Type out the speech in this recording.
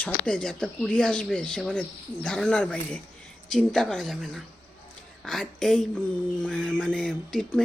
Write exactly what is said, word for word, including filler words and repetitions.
সতেজ, এত কুড়ি আসবে সে মানে ধারণার বাইরে, চিন্তা করা যাবে না। আর এই মানে ট্রিটমেন্ট।